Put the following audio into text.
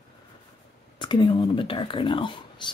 It's getting a little bit darker now.